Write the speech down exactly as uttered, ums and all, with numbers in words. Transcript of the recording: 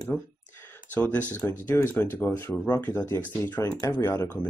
So what this is going to do is going to go through rocky dot T X T, trying every other combination.